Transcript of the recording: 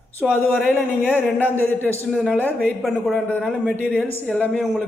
So அது வரையில் நீங்கள் 2ஆம் தேதி டெஸ்ட்டுன்றதுனால வெயிட் பண்ணக்கூடாதுன்றதுனால மெட்டீரியல்ஸ் எல்லாமே உங்களுக்கு.